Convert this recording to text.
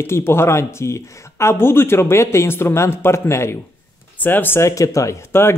Який по гарантії, а будуть робити інструмент партнерів. Це все Китай. Так.